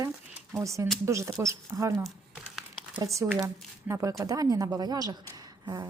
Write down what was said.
Ось він дуже також гарно працює на перекладанні, на балаяжах.